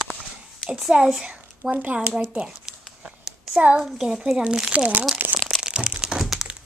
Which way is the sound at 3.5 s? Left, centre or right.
Centre.